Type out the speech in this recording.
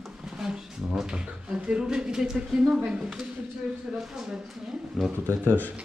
Patrz. No tak. Ale te rury widać takie nowe, jakby ktoś to chciał jeszcze ratować, nie? No tutaj też.